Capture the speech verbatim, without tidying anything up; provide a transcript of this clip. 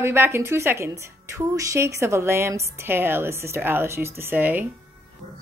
I'll be back in two seconds. Two shakes of a lamb's tail, as Sister Alice used to say.